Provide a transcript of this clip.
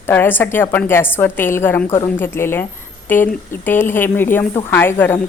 तळायसाठी आपण गॅसवर तेल गरम करून घेतलेले आहे. तेल हे मीडियम टू हाय गरम.